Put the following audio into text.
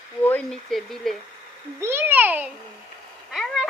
ওই নিচে বিলে। বিলে? আমার।